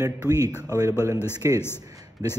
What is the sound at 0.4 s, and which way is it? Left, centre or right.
A man's voice, right.